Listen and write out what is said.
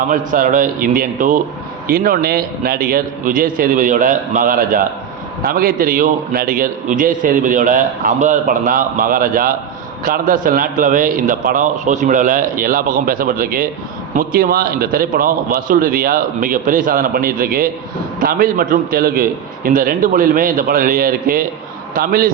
கமல் சாரோட இந்தியன் 2, இன்னொன்று நடிகர் விஜய் சேதுபதியோட மகாராஜா. நமக்கே தெரியும், நடிகர் விஜய் சேதுபதியோட 50வது படம் தான் மகாராஜா. கடந்த சில நாட்களாகவே இந்த படம் சோசியல் மீடியாவில் எல்லா பக்கமும் பேசப்பட்டிருக்கு. முக்கியமாக இந்த திரைப்படம் வசூல் ரீதியாக மிகப்பெரிய சாதனை பண்ணிகிட்டு இருக்கு. தமிழ் மற்றும் தெலுங்கு இந்த ரெண்டு மொழியிலுமே இந்த படம் வெளியாக இருக்குது. தமிழ்.